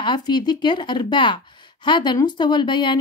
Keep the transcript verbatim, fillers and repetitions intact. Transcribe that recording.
في ذكر أرباع هذا المستوى البياني.